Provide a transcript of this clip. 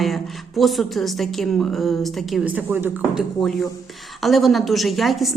Посуд з такою деколью. Але вона дуже якісна.